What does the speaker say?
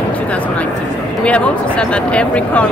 In 2019. We have also said that every car